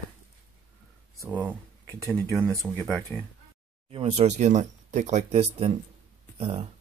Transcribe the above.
So we'll continue doing this and we'll get back to you. When it starts getting like thick like this, then